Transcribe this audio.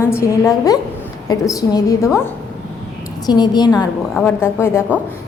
চিনি লাগবে, একটু চিনি দিয়ে দেবো। চিনি দিয়ে নাড়বো। আবার দেখো, এই দেখো।